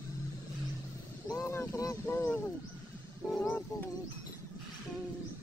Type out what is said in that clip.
2 لکھ ریٹ ٻہوں ہے۔